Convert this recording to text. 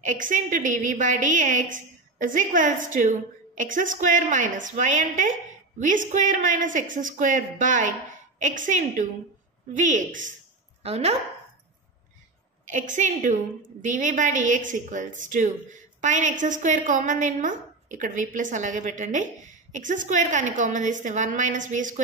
X into dv by dx is equals to x square minus y అంటే v square minus x square by x into vx, అవునా? X into dv by dx equals to పైన X square common తీయమ్మా, ఇక్కడ వి plus అలాగే పెట్టండి. X square కానీ common తీస్తే 1 minus v square.